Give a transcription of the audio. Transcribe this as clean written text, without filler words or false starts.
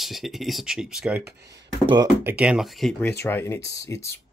It is a cheap scope, but again, like I keep reiterating, it's